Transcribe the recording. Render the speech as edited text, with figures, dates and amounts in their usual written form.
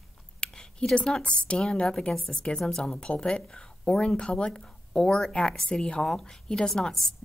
He does not stand up against the schisms on the pulpit or in public or at City Hall. He does not.